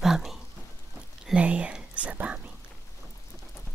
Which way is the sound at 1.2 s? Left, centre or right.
Centre.